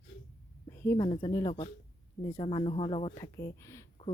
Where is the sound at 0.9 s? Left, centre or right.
Centre.